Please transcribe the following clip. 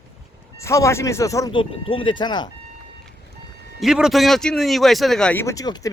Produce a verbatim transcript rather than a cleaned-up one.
사업하시면서 서로 도, 도움 됐잖아. 일부러 동영상 찍는 이유가 있어. 내가 일부러 찍었기 때문에.